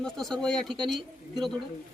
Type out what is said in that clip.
मस्त सर्व या ठिकाणी फिरत थोडं.